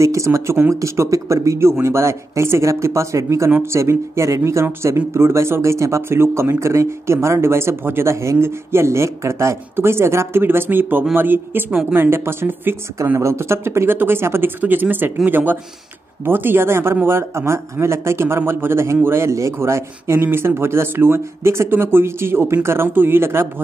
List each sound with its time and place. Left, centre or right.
0.0 s speech: right